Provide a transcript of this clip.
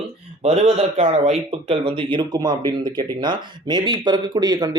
வருவதற்கான வாய்ப்புகள் வந்து இருக்குமா அப்படின்னு வந்து கேட்டிங்கன்னா, மேபி இப்போ இருக்கக்கூடிய.